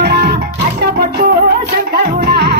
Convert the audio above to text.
అడ్డపట్టు శంకరుడా.